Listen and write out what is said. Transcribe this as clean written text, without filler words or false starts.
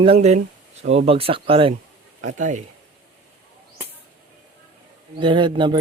Lang din. So bagsak pa rin. Patay. Thunderhead number.